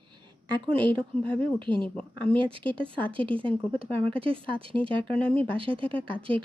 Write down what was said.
এখন এইরকমভাবে উঠিয়ে নিব। আমি আজকে এটা সাচে ডিজাইন করবো, তবে আমার কাছে সাচ নেই, যার কারণে আমি বাসায় থাকা কাচের।